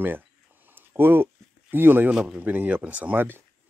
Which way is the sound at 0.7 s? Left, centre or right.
Right.